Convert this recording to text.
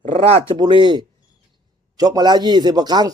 ราชบุรี ชกมาแล้ว 20กว่าครั้ง